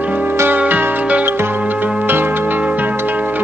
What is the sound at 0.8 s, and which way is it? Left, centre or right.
Music, right.